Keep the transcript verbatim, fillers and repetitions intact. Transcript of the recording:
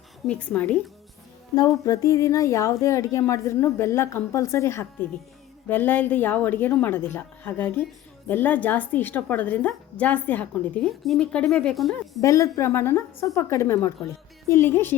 Mix ಮಾಡಿ. ನಾವು ಪ್ರತಿದಿನ ಯಾವುದೇ ಅಡುಗೆ ಮಾಡಿದ್ರೂ ಬೆಲ್ಲ ಕಂಪಲ್ಸರಿ ಹಾಕ್ತೀವಿ. ಬೆಲ್ಲ ಇಲ್ಲದೆ ಯಾವ ಅಡುಗೆನೂ ಮಾಡೋದಿಲ್ಲ. ಹಾಗಾಗಿ ಬೆಲ್ಲ ಜಾಸ್ತಿ ಇಷ್ಟಪಡೋದ್ರಿಂದ ಜಾಸ್ತಿ ಹಾಕ್ಕೊಂಡಿದ್ದೀವಿ. ನಿಮಗೆ ಕಡಿಮೆ ಬೇಕು ಅಂದರೆ ಬೆಲ್ಲದ ಪ್ರಮಾಣನ ಸ್ವಲ್ಪ ಕಡಿಮೆ ಮಾಡ್ಕೊಳ್ಳಿ. ಇಲ್ಲಿಗೆ.